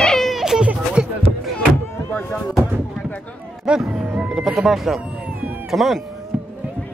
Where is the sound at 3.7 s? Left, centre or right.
Centre.